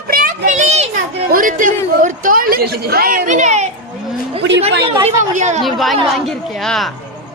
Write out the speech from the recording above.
ஒரு தோல் 1000 ரூபாய். நீ வாங்கியிருக்கியா?